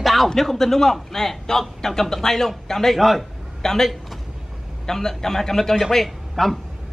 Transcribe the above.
Tao. Nếu không tin đúng không? Nè, cho cầm tận tay luôn, cầm đi. Rồi. Cầm đi. Cầm dọc đi. Cầm.